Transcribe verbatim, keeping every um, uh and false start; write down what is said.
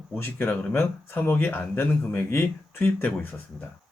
오십 개라 그러면 삼억이 안 되는 금액이 투입되고 있었습니다.